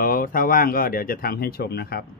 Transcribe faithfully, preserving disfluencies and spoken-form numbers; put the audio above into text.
ถ้าว่างก็เดี๋ยวจะทำให้ชมนะครับ